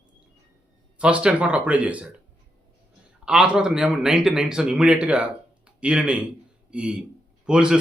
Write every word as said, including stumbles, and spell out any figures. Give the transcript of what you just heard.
First encounter అప్పుడే చేశాడు. ఆ తర్వాత nineteen ninety seven ఇమీడియట్గా ఈయనని ఈ పోలీసులు.